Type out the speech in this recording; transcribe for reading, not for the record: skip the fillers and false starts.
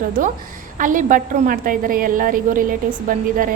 ಅಲ್ಲಿ ಭಟ್ರು ಮಾಡ್ತಾಯಿದ್ದಾರೆ, ಎಲ್ಲರಿಗೂ ರಿಲೇಟಿವ್ಸ್ ಬಂದಿದ್ದಾರೆ.